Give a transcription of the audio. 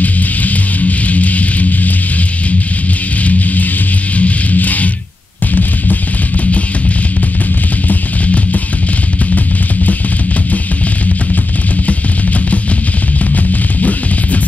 (no speech)